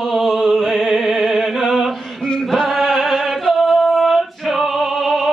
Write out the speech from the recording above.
In a bag of.